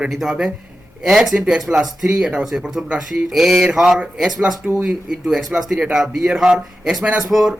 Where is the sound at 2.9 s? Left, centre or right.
Centre.